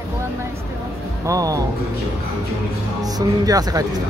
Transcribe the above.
ご案内してます。ああ、すんげえ汗かいてきた。